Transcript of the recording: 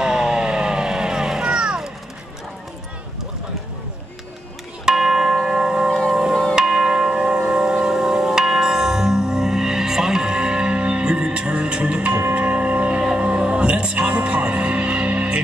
Finally, we return to the port. Let's have a party.